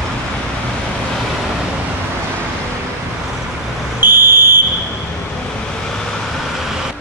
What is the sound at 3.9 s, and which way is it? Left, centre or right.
Smoke detector, right.